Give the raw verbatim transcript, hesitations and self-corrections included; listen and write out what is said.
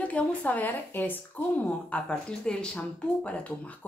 Lo que vamos a ver es cómo a partir del shampoo para tus mascotas